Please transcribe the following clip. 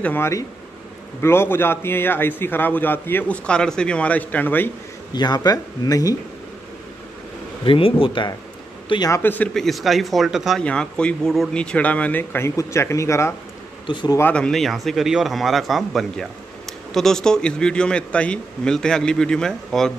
हमारी ब्लॉक हो जाती है या आईसी ख़राब हो जाती है, उस कारण से भी हमारा स्टैंड बाई यहाँ पर नहीं रिमूव होता है। तो यहाँ पे सिर्फ इसका ही फॉल्ट था, यहाँ कोई बोर्ड वोर्ड नहीं छेड़ा मैंने, कहीं कुछ चेक नहीं करा। तो शुरुआत हमने यहाँ से करी और हमारा काम बन गया। तो दोस्तों इस वीडियो में इतना ही, मिलते हैं अगली वीडियो में। और।